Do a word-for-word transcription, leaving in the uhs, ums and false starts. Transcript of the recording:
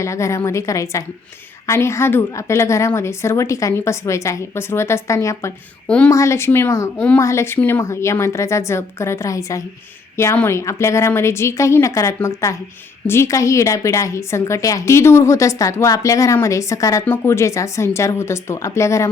घरामध्ये करायचा आहे आणि हा धूर आपल्याला घरामध्ये सर्व ठिकाणी पसरवायचा आहे. पसरवत असताना आपण ओम महालक्ष्मी नमः, ओम महालक्ष्मी नमः या मंत्राचा जप करत राहायचा आहे. यामुळे आपल्या घरामध्ये जी काही नकारात्मकता आहे, जी काही इडापिडा आहे, संकटे आहे, ती दूर होत असतात व आपल्या घरामध्ये सकारात्मक ऊर्जेचा संचार होत असतो. आपल्या घरामध्ये.